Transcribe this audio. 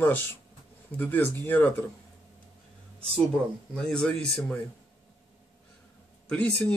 Наш ДДС-генератор собран на независимой плесени.